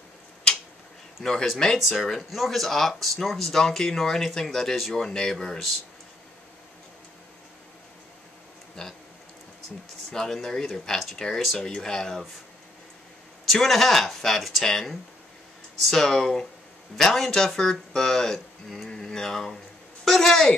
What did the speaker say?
Nor his maidservant, nor his ox, nor his donkey, nor anything that is your neighbor's. It's not in there either, Pastor Terry, so you have 2.5 out of 10. So, valiant effort, but no. But hey!